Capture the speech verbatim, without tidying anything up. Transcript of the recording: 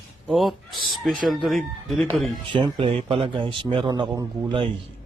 Oh, special deli- delivery. Siyempre pala guys, meron akong gulay.